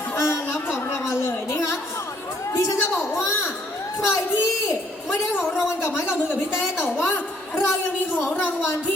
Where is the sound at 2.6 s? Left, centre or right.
Left.